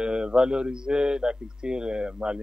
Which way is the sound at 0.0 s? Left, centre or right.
Right.